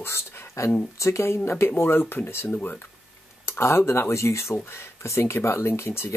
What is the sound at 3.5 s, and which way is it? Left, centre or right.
Speech, left.